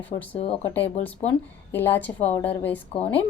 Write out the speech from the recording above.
Fruits, 1 table spoon ఇలాచి powder వేసుకొని.